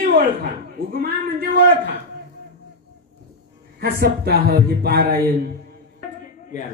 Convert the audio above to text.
ओळखा. उगमा म्हणजे ओळखा. हा सप्ताह, हे पारायण.